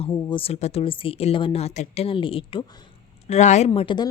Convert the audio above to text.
ಹೂವು, ಸ್ವಲ್ಪ ತುಳಸಿ ಎಲ್ಲವನ್ನು ಆ ತಟ್ಟೆನಲ್ಲಿ ಇಟ್ಟು ರಾಯರ ಮಠದಲ್ಲಿ.